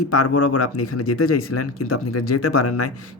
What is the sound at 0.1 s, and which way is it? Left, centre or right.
Speech, left.